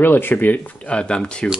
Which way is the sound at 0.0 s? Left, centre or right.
Left.